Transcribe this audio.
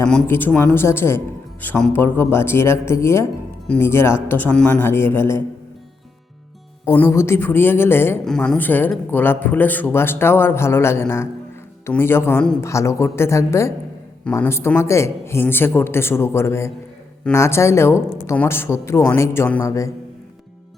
এমন কিছু মানুষ আছে, সম্পর্ক বাঁচিয়ে রাখতে গিয়ে নিজের আত্মসম্মান হারিয়ে ফেলে। অনুভূতি ফুরিয়ে গেলে মানুষের গোলাপ ফুলের সুবাসটাও আর ভালো লাগে না। তুমি যখন ভালো করতে থাকবে, মানুষ তোমাকে হিংসে করতে শুরু করবে। না চাইলেও তোমার শত্রু অনেক জন্মাবে।